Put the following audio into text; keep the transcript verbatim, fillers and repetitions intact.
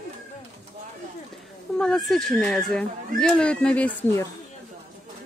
Ну, молодцы чинезы, делают на весь мир.